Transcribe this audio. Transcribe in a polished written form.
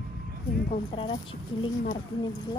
Encontrar a Chiquilín Martínez.